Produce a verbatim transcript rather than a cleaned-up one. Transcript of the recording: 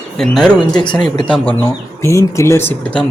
இந்த நர்வ் இன்ஜெக்ஷனை இப்படி தான் பண்ணும். பெயின் கில்லர்ஸ் இப்படி தான்.